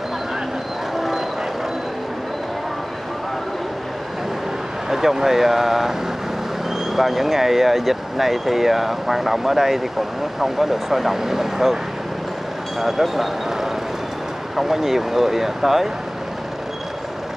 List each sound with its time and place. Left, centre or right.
0.9 s vehicle: centre
4.8 s speech: centre
7.0 s speech: centre
12.8 s speech: centre